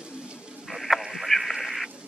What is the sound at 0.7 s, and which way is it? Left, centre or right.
Frog, centre.